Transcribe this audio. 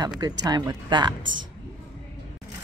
Have a good time with that.